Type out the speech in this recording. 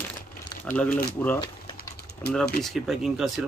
अलग अलग पूरा 15 पीस की पैकिंग का सिर्फ।